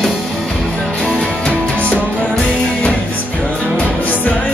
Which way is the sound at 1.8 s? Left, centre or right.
Left.